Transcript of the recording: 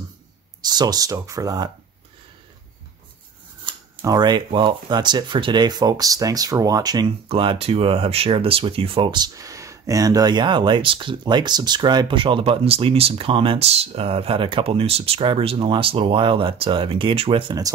So stoked for that. All right, well, that's it for today, folks. Thanks for watching. Glad to have shared this with you folks. And yeah, like, subscribe, push all the buttons, leave me some comments. I've had a couple new subscribers in the last little while that I've engaged with, and it's